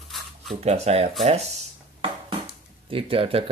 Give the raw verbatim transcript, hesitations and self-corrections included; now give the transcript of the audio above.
Sudah saya tes, tidak ada.